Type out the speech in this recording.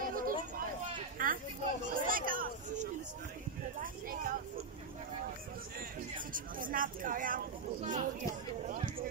А? Всички познават Калоян.